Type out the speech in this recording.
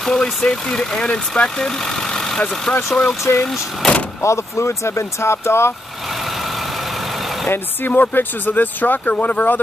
Fully safetied and inspected, has a fresh oil change. All the fluids have been topped off. And to see more pictures of this truck or one of our other